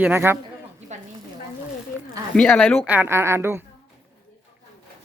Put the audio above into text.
นะครับ มีอะไรลูกอ่านอ่านอ่านดู